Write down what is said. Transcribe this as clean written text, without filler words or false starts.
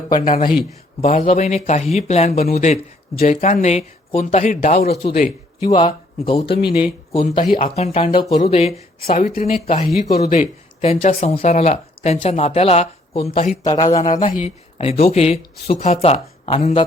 पडणार नाही. बाळजाबाईने काहीही प्लॅन बनवू देत, जयकांतने कोणताही डाव रचू दे किंवा गौतमीने कोणताही आकांतांडव करू दे, सावित्रीने काहीही करू दे, त्यांच्या संसाराला, त्यांच्या नात्याला कोणताही तडा जाणार नाही आणि दोघे सुखाचा, आनंदाचा.